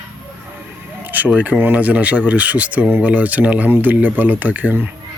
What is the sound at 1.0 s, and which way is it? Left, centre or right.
Speech, right.